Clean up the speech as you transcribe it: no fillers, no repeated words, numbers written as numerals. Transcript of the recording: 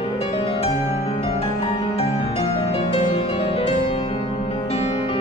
(no speech)